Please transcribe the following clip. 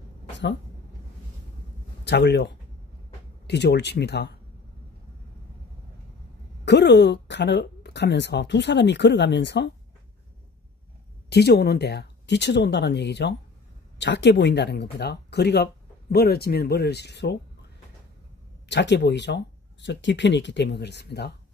그래서 작을요 뒤져 올칩니다. 걸어가면서 두 사람이 걸어가면서 뒤져오는데 뒤쳐져 온다는 얘기죠. 작게 보인다는 겁니다. 거리가 멀어지면 멀어질수록 작게 보이죠. 그래서 뒤편에 있기 때문에 그렇습니다.